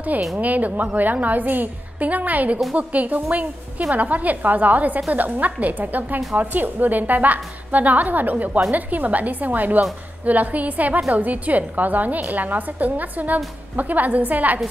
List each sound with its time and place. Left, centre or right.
0.4 s a woman's voice: right